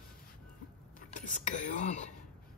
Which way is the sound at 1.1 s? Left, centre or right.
Left.